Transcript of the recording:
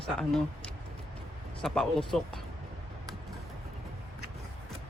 Sa ano, sa pausok.